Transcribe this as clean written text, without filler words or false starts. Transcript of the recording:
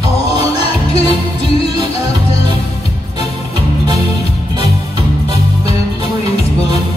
All I could do, I've done. Memories.